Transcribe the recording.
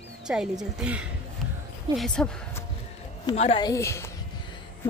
चाय ले चलते हैं। ये है सब हमारा ये।